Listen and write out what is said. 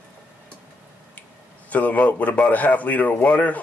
Fill them up with about a half liter of water.